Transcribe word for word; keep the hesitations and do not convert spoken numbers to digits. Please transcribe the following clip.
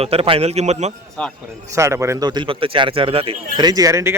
तर फायनल किंमत मग? साठ पर्यंत. साठपर्यंत होतील. फक्त चार चार दाते. तर यांची गॅरंटी.